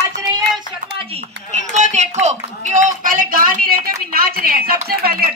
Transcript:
नाच रहे हैं शर्मा जी, इनको देखो कि वो पहले गा नहीं रहे थे, अभी नाच रहे हैं। सबसे पहले।